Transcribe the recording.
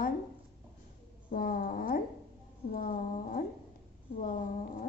1 1 1.